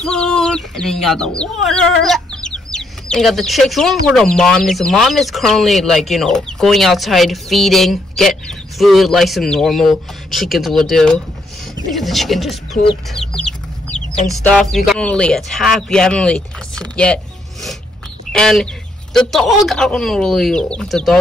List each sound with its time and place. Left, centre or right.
0.0 s speech: centre
12.7 s speech: centre
13.1 s chicken: centre
14.2 s speech: centre